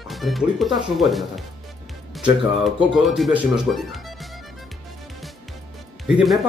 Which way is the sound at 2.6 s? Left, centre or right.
Centre.